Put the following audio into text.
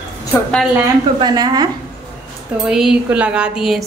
छोटा लैंप बना है तो वही को लगा दिए।